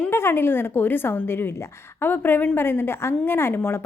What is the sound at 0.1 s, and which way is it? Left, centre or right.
A woman's voice, left.